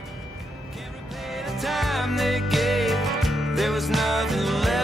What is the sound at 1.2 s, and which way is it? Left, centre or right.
Music, centre.